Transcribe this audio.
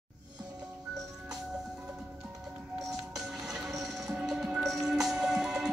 (no speech)